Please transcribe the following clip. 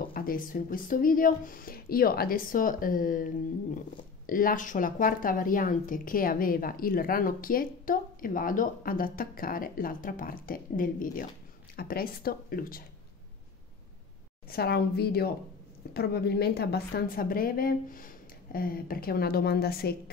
Adesso in questo video io adesso lascio la quarta variante che aveva il ranocchietto e vado ad attaccare l'altra parte del video. A presto, luce! Sarà un video probabilmente abbastanza breve perché è una domanda secca.